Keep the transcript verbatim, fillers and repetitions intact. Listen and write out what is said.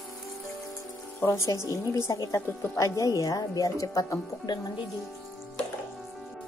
Proses ini bisa kita tutup aja ya, biar cepat empuk dan mendidih.